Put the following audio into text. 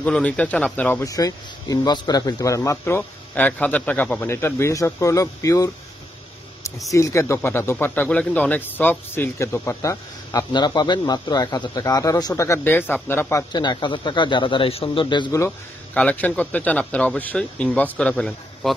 গুলো নিতে চান আপনারা অবশ্যই ইনবক্স করে ফেলতে পারেন, মাত্র 1000 টাকা পাবেন। এটার বিশেষত্ব হলো পিওর সিল্কের দোপাট্টা, দোপাট্টাগুলো কিন্তু অনেক সফট সিল্কের দোপাট্টা আপনারা পাবেন মাত্র 1000 টাকা। 1800 টাকার ড্রেস আপনারা পাচ্ছেন 1000 টাকা। যারা যারা এই সুন্দর ড্রেসগুলো কালেকশন করতে চান আপনারা অবশ্যই ইনবক্স করে ফেলেন।